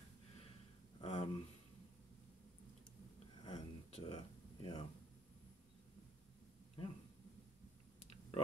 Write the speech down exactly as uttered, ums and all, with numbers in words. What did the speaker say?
Um, and uh, yeah. Yeah.